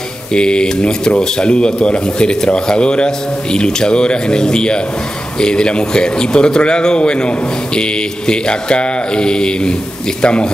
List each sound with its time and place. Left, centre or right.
0.3 s speech: centre